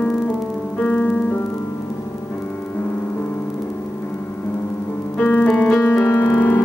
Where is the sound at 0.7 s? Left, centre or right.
Centre.